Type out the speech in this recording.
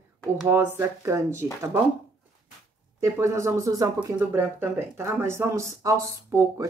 O rosa candy, tá bom? Depois nós vamos usar um pouquinho do branco também, tá? Mas vamos aos poucos.